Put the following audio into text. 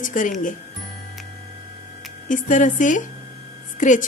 करेंगे, इस तरह से स्क्रैच।